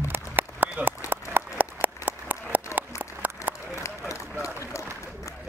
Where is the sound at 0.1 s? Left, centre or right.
Right.